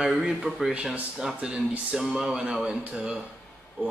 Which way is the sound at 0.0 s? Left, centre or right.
Centre.